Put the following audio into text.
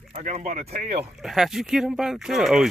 I got him by the tail. How'd you get him by the tail? Oh, he's